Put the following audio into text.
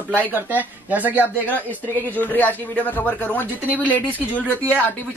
Supply करते हैं। जैसा कि आप देख रहे हो, इस तरीके की ज्वेलरी आज की वीडियो में कवर करूंगा। जितनी भी लेडीज की ज्वेलरी होती है आर्टिफिशियल।